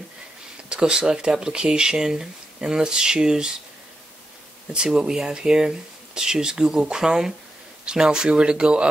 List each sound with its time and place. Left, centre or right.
0.7 s speech: centre
4.7 s speech: centre